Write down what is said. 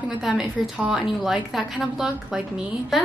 With them if you're tall and you like that kind of look like me. Then